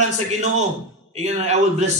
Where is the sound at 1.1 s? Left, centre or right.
Right.